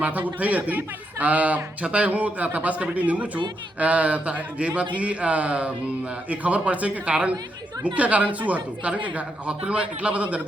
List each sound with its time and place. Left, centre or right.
0.0 s a man's voice: right